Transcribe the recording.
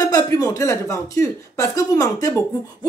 Pas pu montrer la devanture parce que vous mentez beaucoup. Vous